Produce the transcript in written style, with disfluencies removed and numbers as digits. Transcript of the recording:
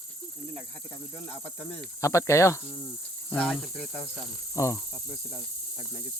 Hindi, naghati kami doon. Apat kami. Apat kayo? Sa akin, 3,000. Oh. Tatlo sila, tag mahigit.